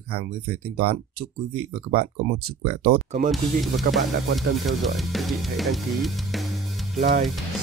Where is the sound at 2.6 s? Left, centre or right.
Right.